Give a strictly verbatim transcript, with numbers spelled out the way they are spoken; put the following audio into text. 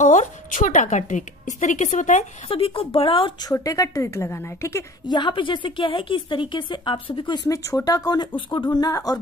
और छोटा का ट्रिक इस तरीके से बताएं। सभी को बड़ा और छोटे का ट्रिक लगाना है, ठीक है। यहाँ पे जैसे क्या है कि इस तरीके से आप सभी को इसमें छोटा कौन है उसको ढूंढना है और।